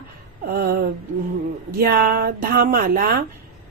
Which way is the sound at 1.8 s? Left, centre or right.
Right.